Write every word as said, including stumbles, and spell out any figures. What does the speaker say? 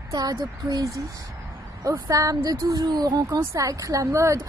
Tas de poésie. Aux femmes de toujours, on consacre la mode.